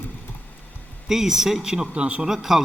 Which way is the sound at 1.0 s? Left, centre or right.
Centre.